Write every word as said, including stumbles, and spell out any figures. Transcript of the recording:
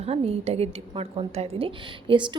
ನೀಟಾಗಿ ಡಿಪ್ ಮಾಡ್ಕೊತಾ ಇದ್ದೀನಿ. ಎಷ್ಟು.